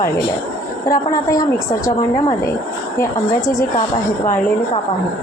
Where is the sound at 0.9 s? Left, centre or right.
Centre.